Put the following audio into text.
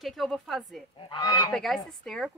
Que que eu vou fazer? Eu vou pegar esse esterco.